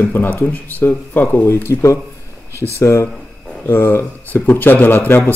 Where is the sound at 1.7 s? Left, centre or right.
Left.